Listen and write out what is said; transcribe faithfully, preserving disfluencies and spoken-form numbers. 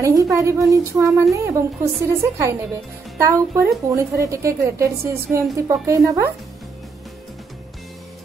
ହିଁ ପାରିବନି ଛୁଆମାନେ ଏବଂ ଖୁସିରେ ସେ ଖାଇନେବେ। ତା ଉପରେ ପୁଣି ଥରେ ଟିକେ ଗ୍ରେଟେଡ୍ ଚିଜ୍କୁ ଏମିତି ପକେଇ ନେବା।